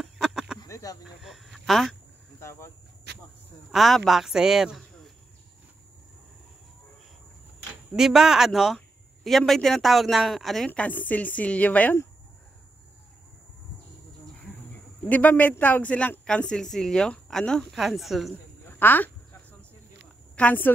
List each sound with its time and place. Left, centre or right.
0.0 s a sound: centre
0.7 s a sound: left
1.0 s speech: centre
2.4 s speech: left
3.7 s speech: centre
7.9 s speech: centre
10.7 s a woman's voice: left
15.0 s a woman's voice: left; by 18.3 s centre
18.6 s a sound: left
20.3 s a woman's voice: left